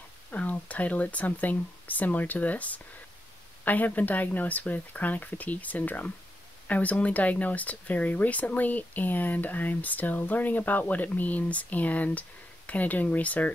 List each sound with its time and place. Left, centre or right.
0.3 s speech: left